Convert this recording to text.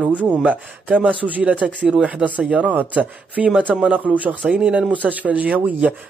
الهجوم، كما سجل تكسير إحدى السيارات، فيما تم نقل شخصين إلى المستشفى الجهوي.